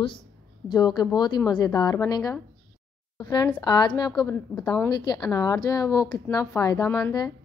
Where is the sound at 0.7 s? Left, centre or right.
Centre.